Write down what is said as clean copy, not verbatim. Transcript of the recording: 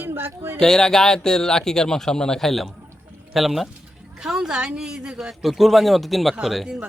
এর আগে আয়াতের আকিকার মাংস আমরা না খাইলাম, খাইলাম না? খাওন যায়নি। ওই কুরবানির মতো তিন ভাগ করে।